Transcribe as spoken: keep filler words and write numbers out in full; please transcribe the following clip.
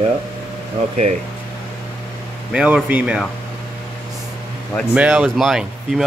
Yep. Okay. Male or female? Let's see. Male is mine. Female.